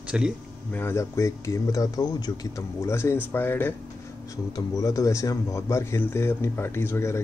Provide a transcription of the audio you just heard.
चलिए मैं आज आपको एक गेम बताता हूँ जो कि तंबोला से इंस्पायर्ड है। तंबोला तो वैसे हम बहुत बार खेलते हैं अपनी पार्टीज़ वगैरह।